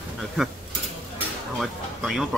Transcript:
然后我短用短。